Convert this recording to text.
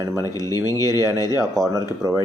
And మనకి living area అనేది ఆ కార్నర్కి ప్రొవైడ్.